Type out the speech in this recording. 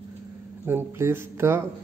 Then place the